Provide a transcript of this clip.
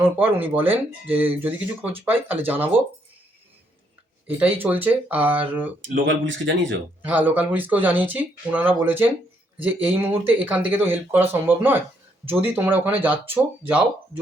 পর উনি বলেন যে যদি কিছু খোঁজ পাই তাহলে জানাবো। এটাই চলছে। আর লোকাল পুলিশকে জানিয়েছো? হ্যাঁ, লোকাল পুলিশকেও জানিয়েছি। ওনারা বলেছেন যে এই মুহূর্তে এখান থেকে তো হেল্প করা সম্ভব নয়, যদি তোমরা ওখানে যাচ্ছ যাও।